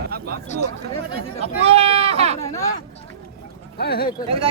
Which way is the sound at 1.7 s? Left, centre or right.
Centre.